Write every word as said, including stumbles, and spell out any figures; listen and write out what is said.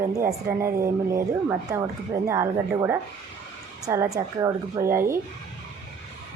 ఎసరు అనేది ఏమీ లేదు, మొత్తం ఉడికిపోయింది. ఆలుగడ్డ కూడా చాలా చక్కగా ఉడికిపోయాయి.